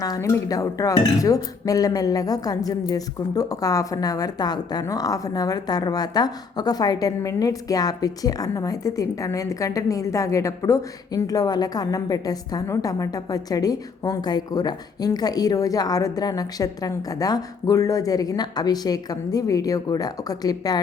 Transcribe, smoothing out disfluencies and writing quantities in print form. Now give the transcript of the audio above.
అని మీకు డౌట్ రావచ్చు. మెల్లమెల్లగా కన్జ్యూమ్ చేసుకుంటూ ఒక half an hour తాగుతాను. Half an hour తర్వాత ఒక 5-10 మినిట్స్ గ్యాప్ ఇచ్చి అన్నం అయితే తింటాను. ఎందుకంటే నీళ్ళు తాగేటప్పుడు ఇంట్లో వాళ్ళకి అన్నం పెట్టేస్తాను, టమాటా పచ్చడి, వంకాయ కూర. ఇంకా ఈరోజు ఆరుద్ర నక్షత్రం కదా, గుళ్ళో జరిగిన అభిషేకంది వీడియో కూడా ఒక క్లిప్.